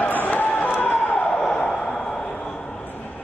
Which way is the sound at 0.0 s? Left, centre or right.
Left.